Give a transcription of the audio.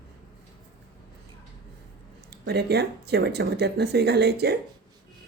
परत या शेवटच्या मोत्यातनं सुई घालायची आहे.